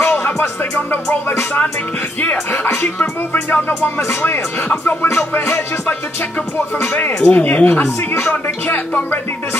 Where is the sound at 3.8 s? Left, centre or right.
Left.